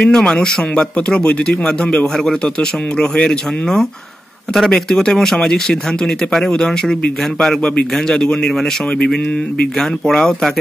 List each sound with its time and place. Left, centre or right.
0.0 s speech: centre